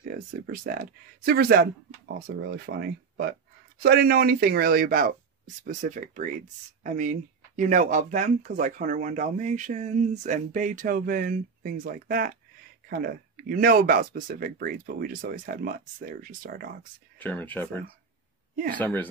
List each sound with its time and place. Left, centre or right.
0.1 s speech: right
3.8 s speech: right
17.2 s speech: centre
18.8 s speech: centre